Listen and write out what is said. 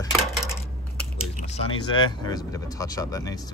Lose my sunnies there. There is a bit of a touch up that needs to